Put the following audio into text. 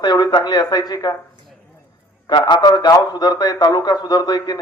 एवढी चांगली असायची का? का आता गाव सुधारतंय, तालुका सुधारतोय की नाही?